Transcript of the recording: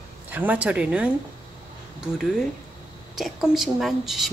장마철에는 물을 조금씩만 주시면.